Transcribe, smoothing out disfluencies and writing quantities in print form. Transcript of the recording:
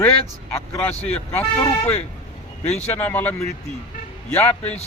1171 रुपये पेन्शन आम्हाला मिळती. या पेन्शन.